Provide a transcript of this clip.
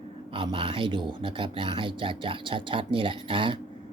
เอามาให้ดูนะครับนะให้จะชัดๆนี่แหละนะ